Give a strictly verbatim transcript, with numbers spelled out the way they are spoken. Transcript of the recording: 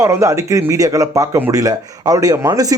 அவரை வந்து அடிக்கடி மீடியாக்களை பார்க்க முடியல. அவருடைய மனசு.